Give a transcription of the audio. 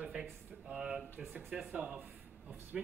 Effects, the successor of Swing.